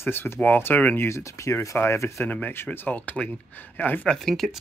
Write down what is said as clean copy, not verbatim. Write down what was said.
This with water and use it to purify everything and make sure it's all clean. I think it's